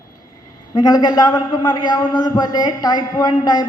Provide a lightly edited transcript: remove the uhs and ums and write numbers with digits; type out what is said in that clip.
നിങ്ങൾക്കെല്ലാവർക്കും അറിയാവുന്നതുപോലെ ടൈപ്പ് 1.